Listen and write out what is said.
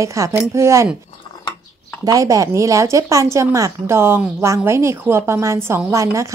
ค่ะเพื่อนๆได้แบบนี้แล้วเจ๊ปานจะหมักดองวางไว้ในครัวประมาณ2วันนะคะ